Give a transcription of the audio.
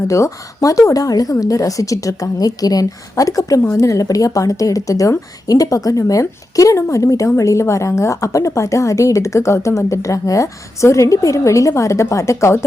மதுவோட அழகை வந்து ரசிச்சிட்டு இருக்காங்க கிரண். அதுக்கப்புறமா வந்து நல்லபடியாக பணத்தை எடுத்ததும் இந்த பக்கம் நம்ம கிரணும் மதுமிதாவும் வெளியில வராங்க. அப்படின்னு பார்த்து அதே இடத்துக்கு கௌதம் வந்துடுறாங்க. ஸோ ரெண்டு பேரும் வெளியில வரதை பார்த்து கௌதம்.